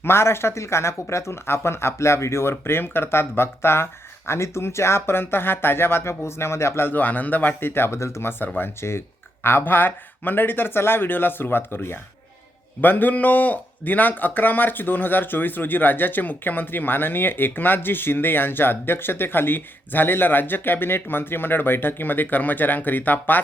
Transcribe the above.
महाराष्ट्रातील कानाकोपऱ्यातून आपण आपल्या व्हिडिओवर प्रेम करतात, बघता आणि तुमच्यापर्यंत हा ताज्या बातम्या पोहोचण्यामध्ये आपल्याला जो आनंद वाटते त्याबद्दल तुम्हा सर्वांचे आभार. मंडळी, तर चला व्हिडिओला सुरुवात करूया. बंधूंनो, दिनांक 11 मार्च 2024 रोजी राज्याचे मुख्यमंत्री माननीय एकनाथजी शिंदे यांच्या अध्यक्षतेखाली झालेल्या राज्य कॅबिनेट मंत्रिमंडळ बैठकीमध्ये कर्मचाऱ्यांकरिता 5